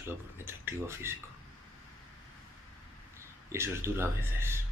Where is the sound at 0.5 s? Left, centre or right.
Centre.